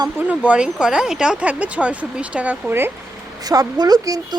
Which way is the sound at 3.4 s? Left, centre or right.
Right.